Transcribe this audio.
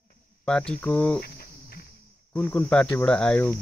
पार्टीको कुन कुन पार्टीबाट आयो।